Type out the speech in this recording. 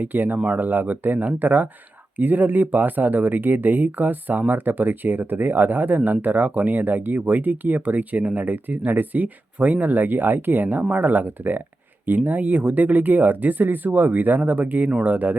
ಆಯ್ಕೆಯನ್ನು ಮಾಡಲಾಗುತ್ತೆ. ನಂತರ ಇದರಲ್ಲಿ ಪಾಸಾದವರಿಗೆ ದೈಹಿಕ ಸಾಮರ್ಥ್ಯ ಪರೀಕ್ಷೆ ಇರುತ್ತದೆ. ಅದಾದ ನಂತರ ಕೊನೆಯದಾಗಿ ವೈದ್ಯಕೀಯ ಪರೀಕ್ಷೆಯನ್ನು ನಡೆಸಿ ಫೈನಲ್ ಆಗಿ ಆಯ್ಕೆಯನ್ನು ಮಾಡಲಾಗುತ್ತದೆ. ಇನ್ನು ಈ ಹುದ್ದೆಗಳಿಗೆ ಅರ್ಜಿ ಸಲ್ಲಿಸುವ ವಿಧಾನದ ಬಗ್ಗೆ ನೋಡೋದಾದರೆ.